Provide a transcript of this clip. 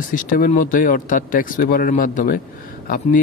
সিস্টেমের মধ্যে, অর্থাৎ ট্যাক্স পেপারের মাধ্যমে আপনি।